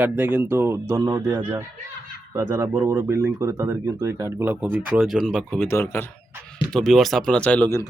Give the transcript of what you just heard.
কাঠ দিয়ে কিন্তু দন্যাও দেওয়া যায়, বা যারা বড় বড় বিল্ডিং করে তাদের কিন্তু এই কাঠগুলো খুবই প্রয়োজন বা খুবই দরকার। তো ভিউয়ার্স, আপনারা চাইলেও কিন্তু।